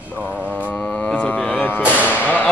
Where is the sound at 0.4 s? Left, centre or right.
Centre.